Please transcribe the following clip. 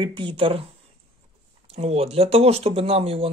Репитер. Вот. Для того, чтобы нам его